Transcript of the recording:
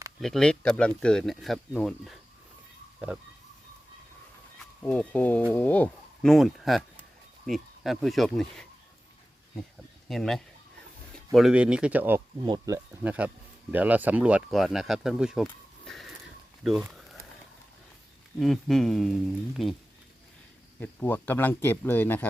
เล็กๆกำลังเกิดเนี่ยครับนู่น ครับ โอ้โห นู่นฮะ นี่ท่านผู้ชมนี่ นี่ครับเห็นไหม บริเวณนี้ก็จะออกหมดแหละนะครับ เดี๋ยวเราสำรวจก่อนนะครับ ท่านผู้ชม ดู อือหือนี่ เห็ดปวกกำลังเก็บเลยนะครับ